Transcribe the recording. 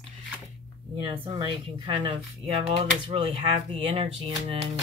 You know, somebody can kind of, you have all this really happy energy and then